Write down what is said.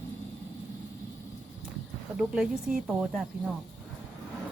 ปลาดุกเหลืออยู่สี่โตจ้ะพี่น้อง